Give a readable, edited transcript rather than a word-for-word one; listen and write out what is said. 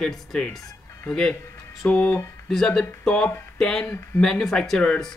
States. Okay, so these are the top 10 manufacturers.